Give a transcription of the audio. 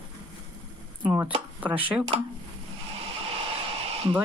От, прошивка.